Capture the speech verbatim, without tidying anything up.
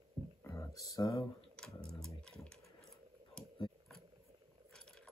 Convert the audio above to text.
Like so, and then we can pop this.